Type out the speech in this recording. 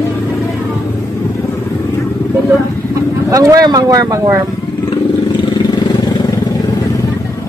Ang worm, ang worm, ang worm.